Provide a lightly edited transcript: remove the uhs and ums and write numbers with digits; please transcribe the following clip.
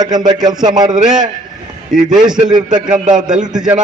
ಕೆಲಸ ಮಾಡಿದ್ರೆ ಈ ದೇಶದಲ್ಲಿ ಇರ್ತಕ್ಕಂಥ ದಲಿತ ಜನ.